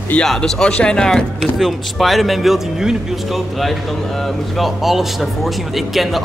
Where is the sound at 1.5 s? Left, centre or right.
Centre.